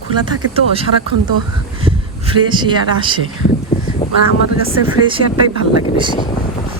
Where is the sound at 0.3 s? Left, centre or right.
Centre.